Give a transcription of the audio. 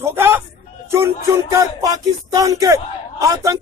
होगा। चुन चुन कर पाकिस्तान के आतंक।